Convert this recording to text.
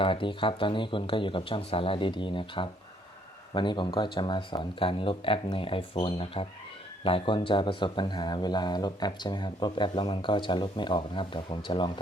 วัสดีครับ ตอนนี้คุณก็อยู่กับช่องสาระดีๆนะครับ วันนี้ผมก็จะมาสอนการลบแอปใน iPhone นะครับ หลายคนจะประสบปัญหาเวลาลบแอปใช่ไหมครับ ลบแอปแล้วมันก็จะลบไม่ออกนะครับ เดี๋ยวผมจะลอง